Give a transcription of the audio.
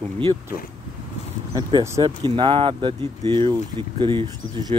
Mito, a gente percebe que nada de Deus, de Cristo, de